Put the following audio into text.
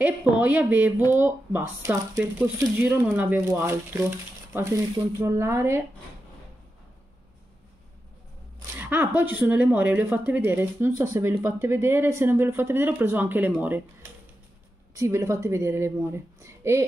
E poi avevo, basta, per questo giro non avevo altro. Fatemi controllare. Ah, poi ci sono le more, le ho fatte vedere, non so se ve le ho fatte vedere, se non ve le ho fatte vedere ho preso anche le more. Sì, ve le ho fatte vedere le more. E